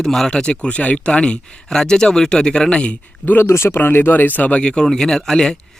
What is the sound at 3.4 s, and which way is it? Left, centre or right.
Speech, left.